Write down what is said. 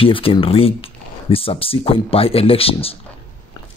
can rig the subsequent by-elections.